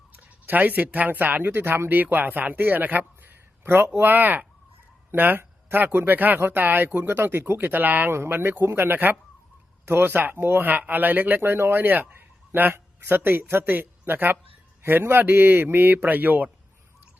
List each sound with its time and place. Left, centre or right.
0.2 s speech: right
8.1 s speech: right